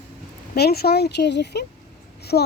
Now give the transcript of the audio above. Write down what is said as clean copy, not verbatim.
Benim şu anki hedefim şu.